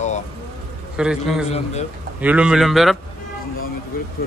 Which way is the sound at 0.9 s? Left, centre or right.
Centre.